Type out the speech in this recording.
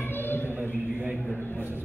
र त्यसलाई रिराइट गर्ने कोसिस।